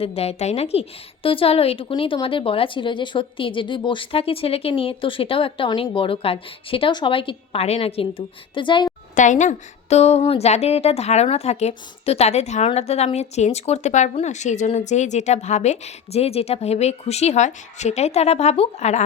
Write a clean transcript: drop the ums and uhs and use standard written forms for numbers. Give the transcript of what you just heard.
দেয়, তাই নাকি? তো চলো, এটুকুনি তোমাদের বলা ছিল যে সত্যি যে তুই বসে থাকি ছেলেকে নিয়ে, তো সেটাও একটা অনেক বড় কাজ, সেটাও সবাই কি পারে না কিন্তু। তো যাই হোক, তাই না? তো যাদের এটা ধারণা থাকে, তো তাদের ধারণাটা তো আমি চেঞ্জ করতে পারবো না। সেই জন্য যে যেটা ভাবে, যে যেটা ভেবে খুশি হয়, সেটাই তারা ভাবুক। আর।